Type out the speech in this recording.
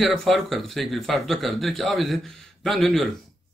Ara Faruk aradı, sevgili Faruk Dök aradı. Dedi ki abi dedi, ben dönüyorum.